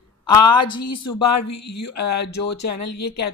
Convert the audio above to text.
आज ही सुबह जो चैनल ये कहते।